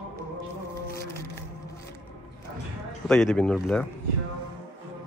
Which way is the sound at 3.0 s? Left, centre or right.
Centre.